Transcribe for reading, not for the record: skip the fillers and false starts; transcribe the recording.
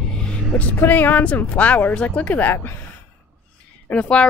Which is putting on some flowers. Like, look at that. And the flowers.